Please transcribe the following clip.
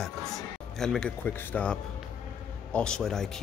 Happens. Had to make a quick stop. Also at IKEA.